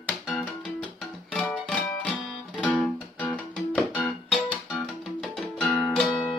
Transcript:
(no speech)